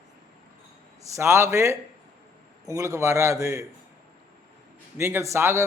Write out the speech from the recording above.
சாவே உங்களுக்கு வராது. நீங்கள் சாக.